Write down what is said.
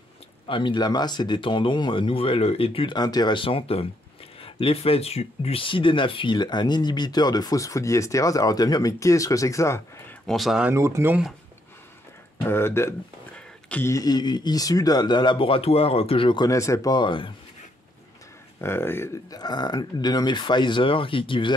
Amis de la masse et des tendons, nouvelle étude intéressante. L'effet du sildenafil, un inhibiteur de phosphodiestérase. Alors tu vas me dire, mais qu'est-ce que c'est que ça? Bon, ça a un autre nom, qui est issu d'un laboratoire que je connaissais pas, dénommé Pfizer, qui faisait